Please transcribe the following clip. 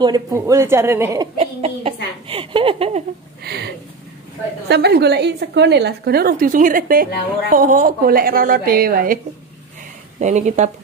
Ngene buul jarene. Wingi pisan. Sampeyan goleki segone lah, segone urung diusungi rene. Lah ora. Oh, golek rono dhewe wae. Nah, ini kita.